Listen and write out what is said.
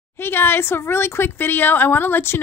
Hey guys, so really quick video. I want to let you